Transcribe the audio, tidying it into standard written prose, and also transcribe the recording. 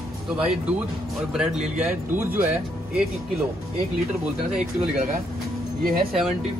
तो भाई दूध और ब्रेड ले लिया है। दूध जो है 1 किलो, 1 लीटर बोलते हैं ना, 1 किलो लिख रखा है। ये है 70।